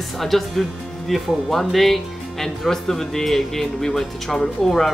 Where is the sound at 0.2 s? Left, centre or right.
Centre.